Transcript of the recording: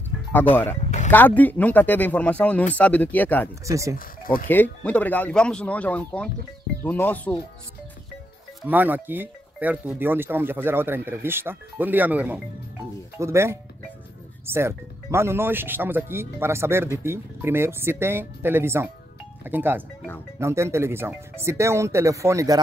Agora, CAD nunca teve informação, não sabe do que é CAD. Sim, sim. Ok? Muito obrigado. E vamos nós ao encontro do nosso mano aqui, perto de onde estávamos a fazer a outra entrevista. Bom dia, meu irmão. Bom dia. Tudo bem? Graças a Deus. Certo. Mano, nós estamos aqui para saber de ti, primeiro, se tem televisão aqui em casa. Não. Não tem televisão. Se tem um telefone.